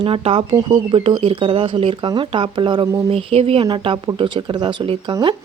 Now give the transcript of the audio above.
டாப்பும் hook பெட்டும் இருக்கிறதா சொல்லியிருக்காங்க. டாப்பெல்லாம் ரொம்பவுமே ஹெவியான டாப் போட்டு வச்சிருக்கிறதா சொல்லியிருக்காங்க.